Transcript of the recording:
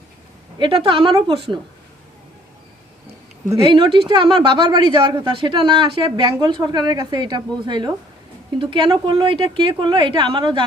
এটা তো আমারও প্রশ্ন। এই নোটিশটা আমার বাবার বাড়ি যাওয়ার কথা, সেটা না আসে বেঙ্গল সরকারের কাছে এটা পৌঁছাইলো, কিন্তু কেন করলো এটা, কে করলো, এটা আমারও জানা।